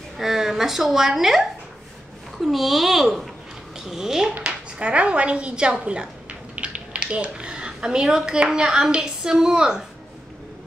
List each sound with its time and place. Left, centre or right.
0.2 s a woman's voice: centre